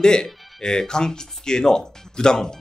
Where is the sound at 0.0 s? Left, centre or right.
Centre.